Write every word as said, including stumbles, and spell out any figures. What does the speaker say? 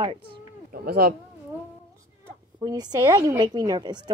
Don't mess up. When you say that, you make me nervous. Don't.